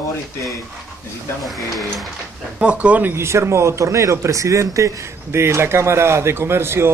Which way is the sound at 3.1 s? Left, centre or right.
Right.